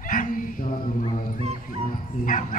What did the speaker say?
Die Startnummer 86.